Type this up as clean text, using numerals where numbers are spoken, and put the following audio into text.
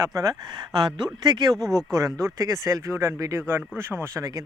আপনারা দূর থেকে উপভোগ করেন, দূর থেকে সেলফি উঠান, ভিডিও করেন, কোনো সমস্যা নেই। কিন্তু।